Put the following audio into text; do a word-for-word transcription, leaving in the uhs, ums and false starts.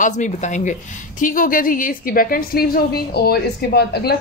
लाजमी बताएंगे। ठीक हो गया जी, ये इसकी back and sleeves हो गई। और इसके बाद अगला।